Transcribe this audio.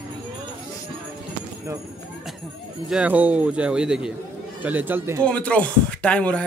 जय हो जय हो। ये देखिए, चलिए चलते हैं। तो मित्रों टाइम हो रहा है।